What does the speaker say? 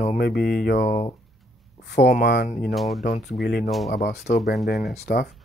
Maybe your foreman, don't really know about steel bending and stuff.